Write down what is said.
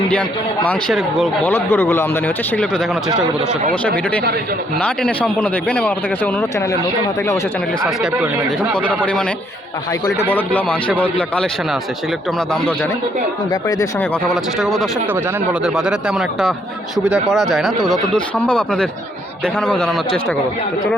Indian মাংসের বলদ গরুগুলো আমদানি হচ্ছে, সেগুলো একটু দেখানোর চেষ্টা করবো দর্শক। অবশ্যই ভিডিওটি না টেনে সম্পূর্ণ দেখবেন এবং আপনাদের কাছে অনুরোধ, চ্যানেলে নতুন হয়ে থাকলে অবশ্যই চ্যানেলটি সাবস্ক্রাইব করে নেবেন। দেখুন কতটা পরিমাণে হাই কোয়ালিটি বলদগুলো, মাংসের বলদগুলো কালেকশনে আছে, সেগুলো একটু আমরা দাম দর জানি এবং ব্যাপারীদের সঙ্গে কথা বলার চেষ্টা করবো দর্শক। তবে জানেন বলদের বাজারে তেমন একটা সুবিধা করা যায় না, তো যতদূর সম্ভব আপনাদের দেখানো এবং জানানোর চেষ্টা করবো। তো চলুন।